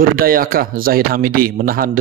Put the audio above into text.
Berdayakah Zahid Hamidi menahan